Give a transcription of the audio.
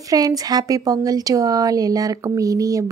Friends, happy Pongal to all. எல்லாருக்கும் இனிய